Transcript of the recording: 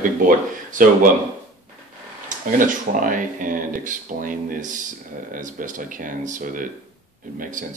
Big board. So I'm going to try and explain this as best I can so that it makes sense.